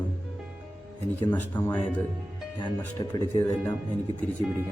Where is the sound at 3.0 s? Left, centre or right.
Centre.